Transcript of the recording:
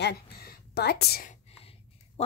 But